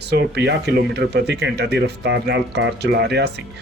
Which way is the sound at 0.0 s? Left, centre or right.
Right.